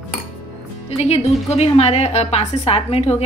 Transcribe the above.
तो देखिए दूध को भी हमारे 5 से 7 मिनट हो गए।